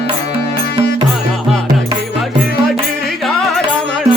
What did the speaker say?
Hara Hara Shiva Shiva Girija Ramana.